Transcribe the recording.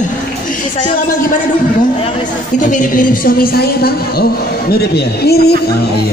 Siapa Bang, gimana dong Bang? Itu mirip-mirip suami saya Bang. Oh, mirip ya? Mirip. Oh iya.